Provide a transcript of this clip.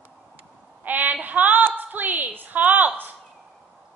And halt, please, halt.